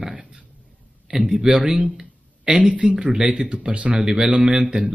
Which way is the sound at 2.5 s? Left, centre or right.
Right.